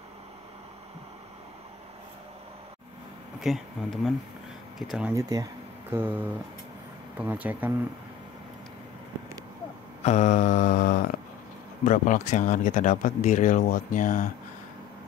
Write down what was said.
Oke teman-teman, kita lanjut ya ke pengecekan berapa lux yang akan kita dapat di real wattnya.